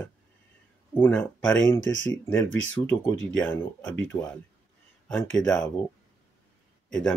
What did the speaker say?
Una parentesi nel vissuto quotidiano abituale. Anche Davo e da.